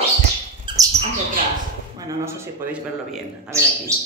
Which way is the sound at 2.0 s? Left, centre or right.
Centre.